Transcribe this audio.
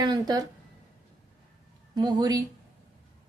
त्यानंतर मोहरी.